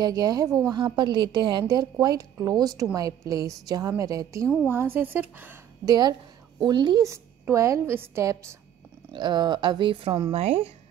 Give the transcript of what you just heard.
गया है वो वहाँ पर लेटे हैं। They are quite close to my place. जहाँ मैं रहती हूँ वहाँ से सिर्फ they are only 12 steps away from my